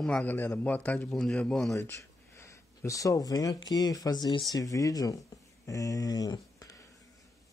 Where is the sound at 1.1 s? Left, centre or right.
Centre.